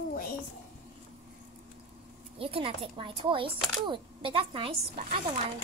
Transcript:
Toys. You cannot take my toys. Ooh, but that's nice. But I don't want.